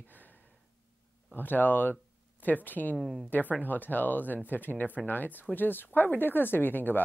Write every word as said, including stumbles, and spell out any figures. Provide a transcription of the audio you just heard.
Hotel, fifteen different hotels and fifteen different nights, which is quite ridiculous if you think about it.